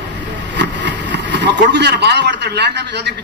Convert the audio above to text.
మా కొడుకు దగ్గర బాధపడతాడు, ల్యాండ్ అని చదివి.